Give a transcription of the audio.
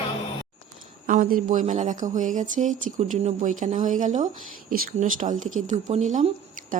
আমাদের বইমেলা দেখা হয়ে গেছে, চিকুর জন্য বই কেনা হয়ে গেল, ইস্কনের স্টল থেকে ধূপও নিলাম।